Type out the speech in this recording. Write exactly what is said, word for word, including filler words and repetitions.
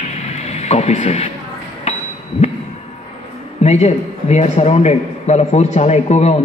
Copy sir. Major, we are surrounded. వాళ్ళ force చాలా ఎక్కువగా ఉంది.